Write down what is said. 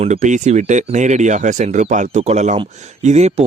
கொண்டு பேசிவிட்டு நேரடியாக சென்று பார்த்து கொள்ளலாம். இதே.